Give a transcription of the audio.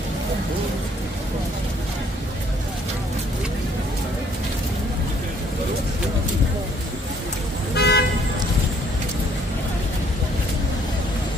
(no speech)